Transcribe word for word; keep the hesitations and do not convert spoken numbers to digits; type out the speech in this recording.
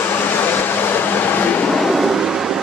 (no speech)